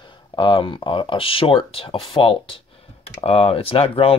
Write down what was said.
A short, a fault. It's not ground.